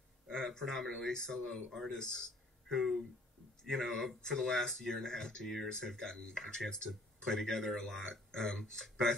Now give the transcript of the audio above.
predominantly solo artists who, you know, for the last year and a half, 2 years have gotten a chance to play together a lot. But I